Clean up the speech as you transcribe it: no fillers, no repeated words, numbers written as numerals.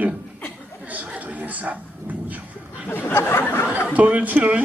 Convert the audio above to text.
Co to je za pičovinu? To většinou.